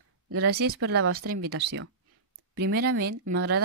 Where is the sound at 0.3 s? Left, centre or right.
Right.